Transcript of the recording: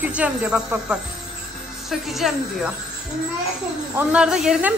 Sökeceğim diyor, bak bak bak. Sökeceğim diyor. Onları da yerine mi